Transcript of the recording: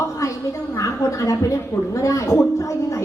ไข่มีตั้งสามคนอาจจะเป็นไอ้ขุนก็ได้ ขุนใช่ที่ไหน